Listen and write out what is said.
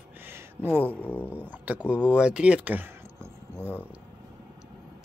Ну, такое бывает редко.